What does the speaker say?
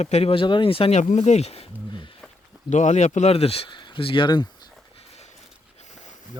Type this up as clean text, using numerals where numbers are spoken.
Peri bacaları insan yapımı değil. Doğal yapılardır. Rüzgarın.